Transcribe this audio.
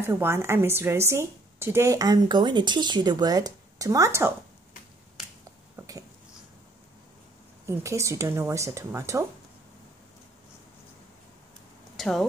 Everyone, I'm Miss Rosie. Today I'm going to teach you the word tomato. Okay. In case you don't know what's a tomato,